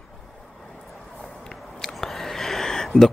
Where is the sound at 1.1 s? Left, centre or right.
Centre.